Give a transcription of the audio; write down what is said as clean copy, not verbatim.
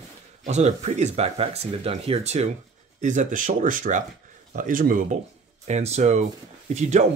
Also, their previous backpacks, and they've done here too, is that the shoulder strap is removable. And so if you don't